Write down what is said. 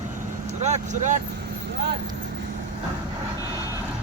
Surat, Surat.